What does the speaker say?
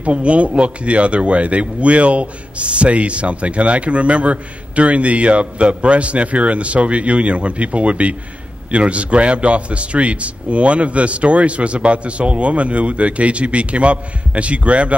People won't look the other way. They will say something. And I can remember during the Brezhnev era in the Soviet Union when people would be, just grabbed off the streets. One of the stories was about this old woman who the KGB came up and she grabbed